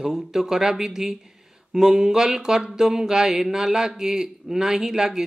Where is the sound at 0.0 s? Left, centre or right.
Centre.